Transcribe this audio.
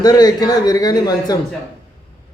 అందరూ ఎక్కినా విరగని మంచం.